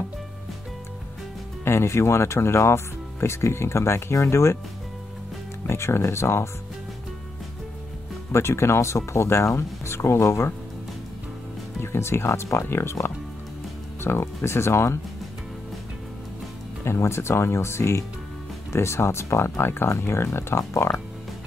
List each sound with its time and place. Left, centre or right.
1.6 s speech: left
5.7 s speech: left
8.3 s speech: left
11.8 s speech: left
14.0 s speech: left
16.8 s speech: left
20.7 s speech: left